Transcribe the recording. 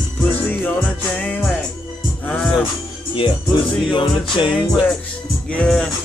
Pussy on a chain wax. Yeah, pussy on the chain wax. Yeah.